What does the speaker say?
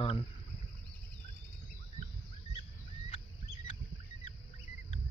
On.